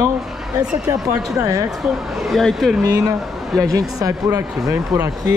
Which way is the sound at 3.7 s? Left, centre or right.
Right.